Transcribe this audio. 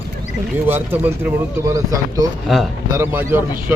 मी वार्तामंत्री म्हणून तुम्हाला सांगतो, जरा माझ्यावर विश्वास.